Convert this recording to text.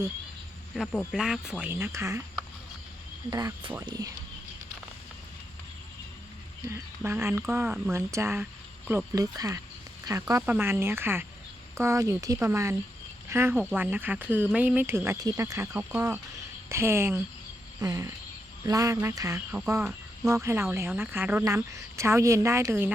ระบบรากฝอยนะคะ รากฝอย บางอันก็เหมือนจะกลบลึกค่ะ ค่ะ ก็ประมาณนี้ค่ะ ก็อยู่ที่ประมาณ 5-6 วันนะคะ คือไม่ถึงอาทิตย์นะคะ เขาก็แทง รากนะคะ เขาก็งอกให้เราแล้วนะคะ รดน้ำเช้าเย็นได้เลยนะ